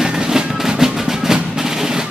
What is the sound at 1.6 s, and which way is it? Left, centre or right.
Percussion, centre.